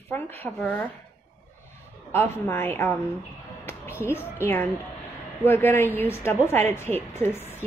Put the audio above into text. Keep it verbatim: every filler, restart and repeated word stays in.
Front cover of my um piece, and we're gonna use double-sided tape to seal.